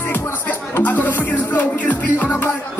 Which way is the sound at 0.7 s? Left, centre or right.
Left.